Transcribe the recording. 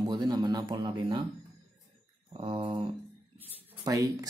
போது நம்ம என்ன பண்ணலாம் அப்படின்னா பை.